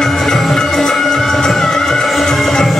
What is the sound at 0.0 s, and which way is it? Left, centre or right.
Music, centre.